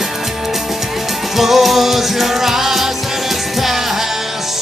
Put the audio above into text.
Close your eyes and it's past.